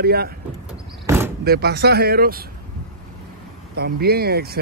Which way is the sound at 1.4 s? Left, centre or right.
Right.